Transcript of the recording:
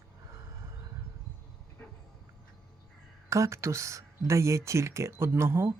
Кактус дає тільки одного.